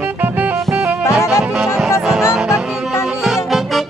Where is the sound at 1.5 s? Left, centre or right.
Centre.